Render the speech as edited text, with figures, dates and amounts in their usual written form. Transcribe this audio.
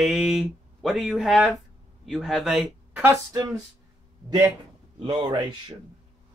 What do you have? You have a customs declaration.